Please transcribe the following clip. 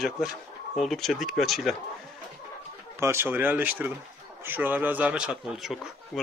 Oldukça dik bir açıyla parçaları yerleştirdim. Şuralar biraz derme çatma oldu. Çok.